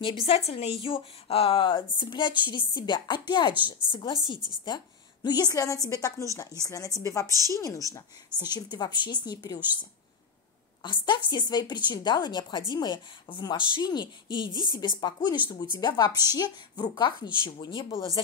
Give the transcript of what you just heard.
Не обязательно ее цеплять через себя. Опять же, согласитесь, да? Ну, если она тебе так нужна, если она тебе вообще не нужна, зачем ты вообще с ней прешься? Оставь все свои причиндалы, необходимые в машине, и иди себе спокойно, чтобы у тебя вообще в руках ничего не было.